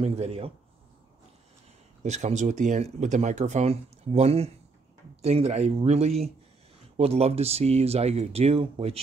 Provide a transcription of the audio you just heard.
Video. This comes with the microphone. One thing that I really would love to see Xiegu do, which